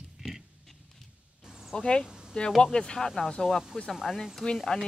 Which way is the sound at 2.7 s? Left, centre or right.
Centre.